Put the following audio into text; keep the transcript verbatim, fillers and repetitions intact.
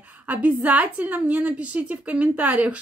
Обязательно мне напишите в комментариях,